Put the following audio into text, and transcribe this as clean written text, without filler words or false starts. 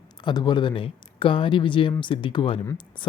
അതുപോലെ തന്നെ കാര്യവിജയം സിദ്ധിക്കുവാനും.